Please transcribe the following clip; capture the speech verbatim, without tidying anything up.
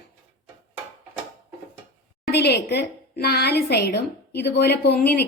അതിലേക്ക് നാല് സൈഡും ഇതുപോലെ പൊങ്ങി.